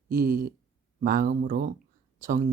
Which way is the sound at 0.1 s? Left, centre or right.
Right.